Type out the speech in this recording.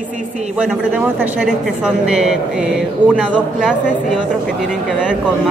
Sí, bueno, pero tenemos talleres que son de una o dos clases y otros que tienen que ver con más.